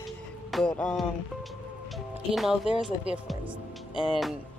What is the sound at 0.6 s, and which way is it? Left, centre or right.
Music, centre.